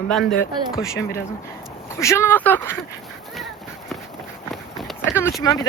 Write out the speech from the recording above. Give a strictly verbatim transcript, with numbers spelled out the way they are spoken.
Ben de Hadi. Koşuyorum birazdan. Koşalım o zaman. Sakın uçma bir.